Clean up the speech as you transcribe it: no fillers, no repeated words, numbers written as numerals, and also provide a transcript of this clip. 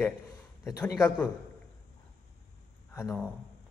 でとにかく。